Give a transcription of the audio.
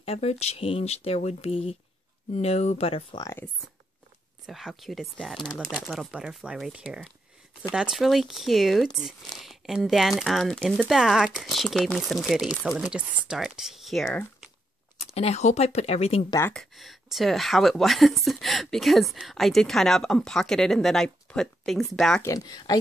Ever change, there would be no butterflies. So how cute is that? And I love that little butterfly right here. So that's really cute. And then in the back, she gave me some goodies. So let me just start here. And I hope I put everything back to how it was because I did kind of unpocket it and then I put things back in.